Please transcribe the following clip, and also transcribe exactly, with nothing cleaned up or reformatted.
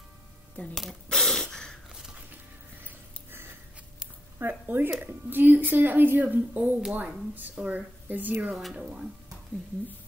Don't eat it. Alright, what your, do you, so that means you have all ones or a zero and a one. Mm-hmm.